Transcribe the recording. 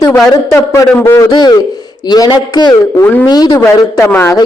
வருத்தப்படும் போது எனக்கு உன் மீது வருத்தமாக.